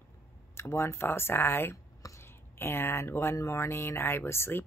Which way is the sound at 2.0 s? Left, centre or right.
Left.